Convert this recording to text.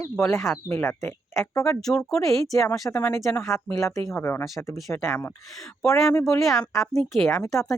বলে হাত মিলাতে। এক প্রকার জোর করেই যে আমার সাথে মানে যেন হাত মিলাতেই হবে ওনার সাথে, বিষয়টা এমন। পরে আমি বলি, আপনি কে? আমি তো আপনাকে